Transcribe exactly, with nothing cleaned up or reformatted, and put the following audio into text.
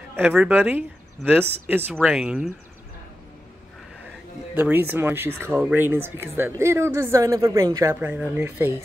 Everybody, this is Rain. The reason why she's called Rain is because that little design of a raindrop right on her face.